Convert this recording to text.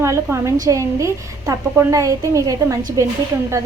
వాళ్ళు కామెంట్ చేయండి. తప్పకుండా అయితే మీకైతే మంచి బెనిఫిట్ ఉంటుంది.